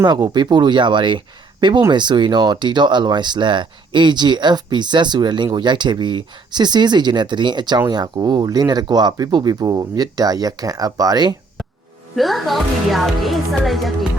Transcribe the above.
ကိုပေးပို့လို့ရပါတယ်။ပေးပို့မယ်ဆိုရင်တော့ t.ly/ajfbz ဆိုတဲ့ link ကိုရိုက်ထည့်ပြီးစစ်ဆေးစေချင်တဲ့သတင်းအကြောင်းအရာကို link နဲ့တကွပေးပို့ပေးဖို့မေတ္တာရပ်ခံအပ်ပါတယ်။ လွတ်လပ်သောမီဒီယာအဖြစ်ဆက်လက်ရပ်တည်။